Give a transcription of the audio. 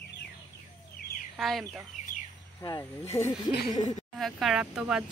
Hi émto. Hi. Karapto.